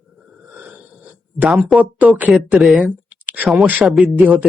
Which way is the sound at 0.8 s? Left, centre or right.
Right.